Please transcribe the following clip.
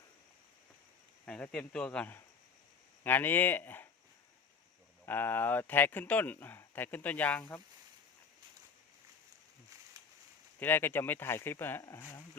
ไหนก็เตรียมตัวก่อน งานนี้ แท็กขึ้นต้น แท็กขึ้นต้นยางครับ ทีแรกก็จะไม่ถ่ายคลิปนะฮะ